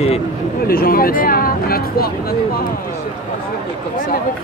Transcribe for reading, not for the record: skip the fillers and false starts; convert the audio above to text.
Les gens mettent. On a trois urnes comme ça.